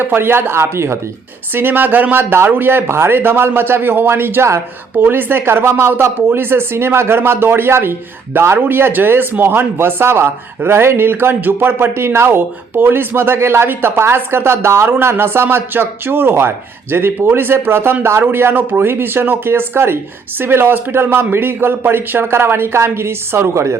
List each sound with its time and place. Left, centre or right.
0.0 s speech: right
1.5 s speech: right
4.9 s speech: right